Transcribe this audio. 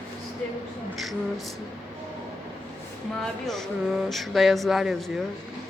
Şurası. Mavi olur. Şurada yazılar yazıyor.